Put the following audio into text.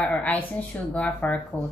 Or icing sugar for coating.